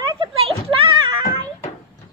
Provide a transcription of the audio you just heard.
To play slime.